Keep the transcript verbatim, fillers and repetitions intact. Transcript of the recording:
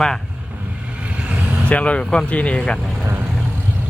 มา เสียงรถกับความที่นี่กัน เออ